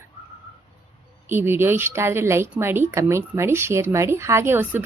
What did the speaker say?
ಈ ವಿಡಿಯೋ ಇಷ್ಟ ಆದರೆ ಲೈಕ್ ಮಾಡಿ, ಕಮೆಂಟ್ ಮಾಡಿ, ಶೇರ್ ಮಾಡಿ. ಹಾಗೆ ಹೊಸ.